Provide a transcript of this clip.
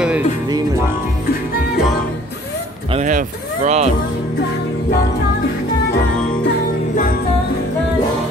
At these demons. And they have frogs.